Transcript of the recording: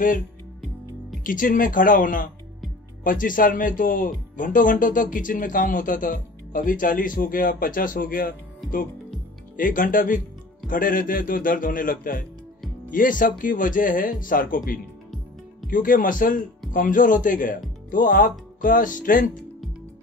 फिर किचन में खड़ा होना, 25 साल में तो घंटों घंटों तक किचन में काम होता था, अभी 40 हो गया, 50 हो गया तो एक घंटा भी खड़े रहते हैं तो दर्द होने लगता है। ये सब की वजह है सार्कोपीनिया, क्योंकि मसल कमज़ोर होते गया तो आपका स्ट्रेंथ।